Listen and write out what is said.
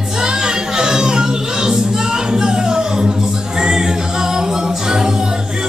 Take you loose, no, no. 'Cause I need all the joy you.